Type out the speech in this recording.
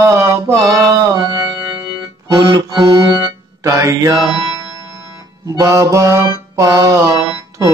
বাবা ফুল ফুটাইয়া বাবা পাথর।